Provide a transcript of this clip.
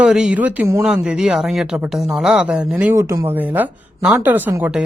பிப்ரவரி 23ஆம் தேதி அரங்கேற்றப்பட்டதுனால அதை நினைவூட்டும் வகையில் நாட்டரசன் கோட்டை.